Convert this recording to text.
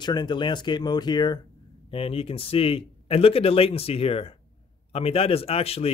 Turn into landscape mode here, and you can see, and look at the latency here. I mean, that is actually